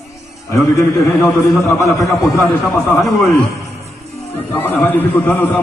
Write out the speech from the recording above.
Aí o Miguel que vem, já autoriza, trabalha, pega por trás, deixa passar, vai boi. Trabalha, vai dificultando o trabalho.